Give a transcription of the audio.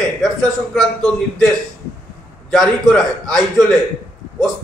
ব্যবসা সংক্রান্ত নির্দেশ জারি করায় আইজলে।